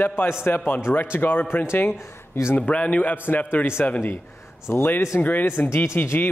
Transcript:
Step by step on direct-to-garment printing using the brand new Epson F3070. It's the latest and greatest in DTG.